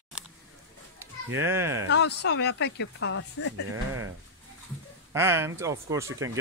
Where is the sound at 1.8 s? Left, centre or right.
Left.